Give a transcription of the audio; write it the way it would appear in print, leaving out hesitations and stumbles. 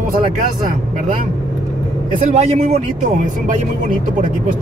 Vamos a la casa, ¿verdad? Es el valle muy bonito, es un valle muy bonito por aquí, pues.